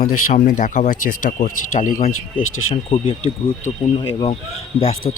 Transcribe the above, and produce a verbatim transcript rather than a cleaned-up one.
আমাদের সামনে দেখাবার চেষ্টা করছি। টালিগঞ্জ স্টেশন খুবই একটি গুরুত্বপূর্ণ এবং ব্যস্ত।